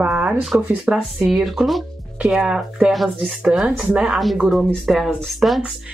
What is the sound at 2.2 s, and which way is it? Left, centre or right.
Speech, centre.